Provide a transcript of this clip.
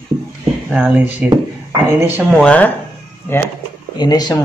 Realisir. Nah, ini semua ya, ini semua.